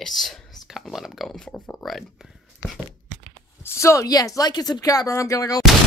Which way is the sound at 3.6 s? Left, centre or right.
Left.